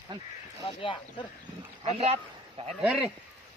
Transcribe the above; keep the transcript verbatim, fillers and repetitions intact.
बाब्या. धर रे.